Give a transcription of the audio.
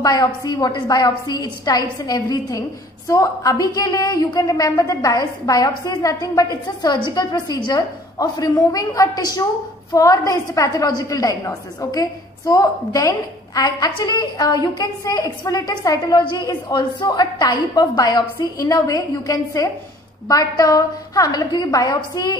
Biopsy, what is biopsy, its types and everything. So अभी के लिए you can remember that biopsy is nothing but it's a surgical procedure of removing a tissue for the histopathological diagnosis. Okay, so then actually you can say exfoliative cytology is also a type of biopsy in a way you can say, but हाँ मतलब क्योंकि biopsy